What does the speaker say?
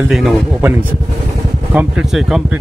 देख्नु ओपनिङ छ, कम्प्लिट चाहिँ कम्प्लिट।